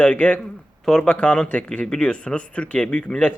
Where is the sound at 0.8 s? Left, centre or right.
Centre.